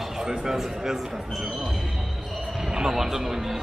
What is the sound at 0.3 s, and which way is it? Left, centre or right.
Speech, centre.